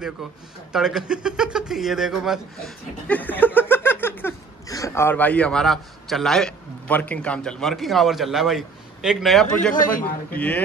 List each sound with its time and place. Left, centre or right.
0.7 s speech: centre
9.8 s a man's voice: left
10.3 s speech: centre